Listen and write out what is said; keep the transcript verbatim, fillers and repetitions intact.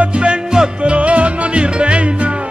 Tengo trono ni reina.